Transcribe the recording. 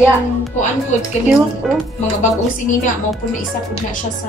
Kuan pod kani Cute, oh. Mga bagong sinina mao po na isa pud na siya sa.